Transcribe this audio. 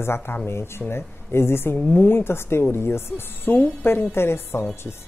Exatamente, né? Existem muitas teorias super interessantes.